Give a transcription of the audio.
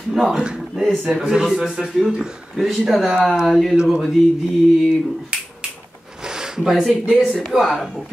No, deve essere Cosa posso esserti utile? Più recitata a livello proprio di, mi pare, sì, deve essere più arabo.